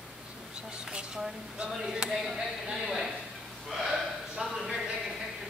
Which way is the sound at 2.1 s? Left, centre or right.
Centre.